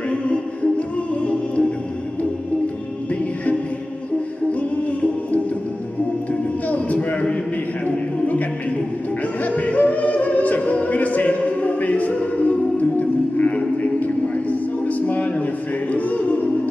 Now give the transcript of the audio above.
Be happy. Don't worry, be happy. Look at me. I'm happy. So, do the same, please. Ah, thank you. I saw the smile on your face.